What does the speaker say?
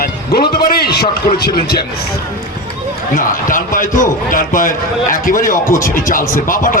গোল হতে পারে, শট করেছিলেন জেমস। না, ডান পায়ে তো, ডান পায়ে একেবারে অকোচ এই চার্লসে বাপাটা।